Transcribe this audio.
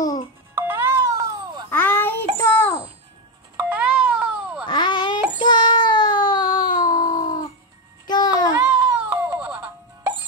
I do. I do. Do.